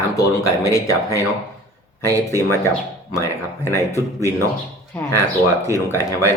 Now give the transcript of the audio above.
3ตัวลุงไก่ไม่ได้จับให้เนาะ ให้ FC มาจับใหม่นะครับภายในชุดวินเนาะ ค่ะ 5ตัวที่ลุงไก่ให้ไว้